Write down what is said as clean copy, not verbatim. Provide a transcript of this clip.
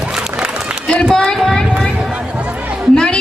এরপর নারী।